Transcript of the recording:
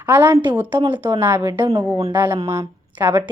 అలాంటి ఉత్తములతో నా బిడ్డ నువ్వు ఉండాలమ్మా. కాబట్టి.